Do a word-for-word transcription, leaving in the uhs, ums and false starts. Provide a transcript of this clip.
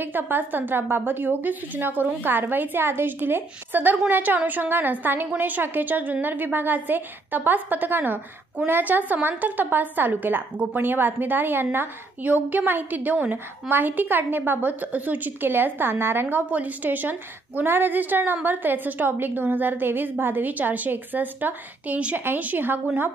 तपास तंत्राबाबत योग्य सूचना करून कारवाईचे आदेश दिले. सदर गुन्ह्याच्या अनुषंगानं स्थानिक गुन्हे शाखेच्या जुन्नर विभागाचे तपास पथकानं गुन्ह्याचा समांतर तपास चालू केला. गोपनीय बातमीदार यांना योग्य माहिती देऊन माहिती काढण्याबाबत सूचित केले असता नारायणगाव पोलीस स्टेशन गुन्हा रजिस्टर नंबर त्रेसष्ट ऑब्लिक दोन हजार तेवीस भादवी चारशे एकसष्ट तीनशे ऐंशी हा गुन्हा.